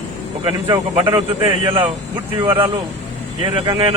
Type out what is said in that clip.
ఒక నిమిషం ఒక బటన్ ఒత్తితే ఇలా పూర్తి వివరాలు ఏ రకంగా.